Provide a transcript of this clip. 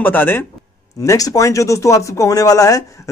बता दें। Next point जो दोस्तों आप सबका होने वाला है,